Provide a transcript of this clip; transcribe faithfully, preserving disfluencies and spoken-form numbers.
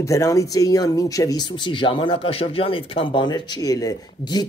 Դրանից էյան մինչև Հիսուսի ժամանակաշրջան այդքան բաներ չի ելել։